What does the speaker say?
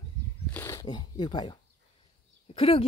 예, 이거 봐요. 그러기.